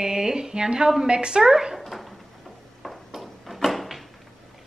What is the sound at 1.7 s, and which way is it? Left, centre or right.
Dog, centre.